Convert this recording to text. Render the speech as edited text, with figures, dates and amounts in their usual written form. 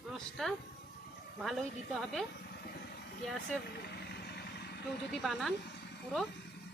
আঁচটা ভালোই দিতে হবে। গ্যাসে কেউ যদি বানান পুরো।